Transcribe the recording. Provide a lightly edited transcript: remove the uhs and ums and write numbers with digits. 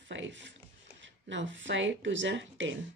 5. Now 5 2 are 10.